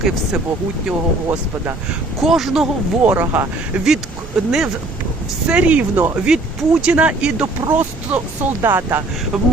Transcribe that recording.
Всемогутнього Господа, кожного ворога, від не все рівно, від Путіна і до просто солдата.